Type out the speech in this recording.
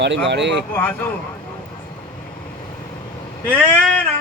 મારી મારી. બાપુ હાસુ. એ.